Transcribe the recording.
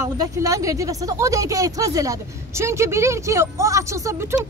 Vəkillərin verdiyi vəsaitə o dəqiqə etiraz elədi. Çünki bilir ki, o açılsa bütün